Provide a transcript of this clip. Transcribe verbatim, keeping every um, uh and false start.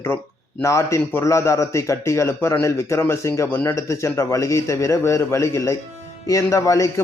நாட்டின் பொருளாதாரத்தை கட்டியெழுப்ப ரணில் விக்ரமசிங்க முன்னெடுத்துச் சென்ற வழியை தவிர வேறு வழியில்லை. இந்த வழிக்கு.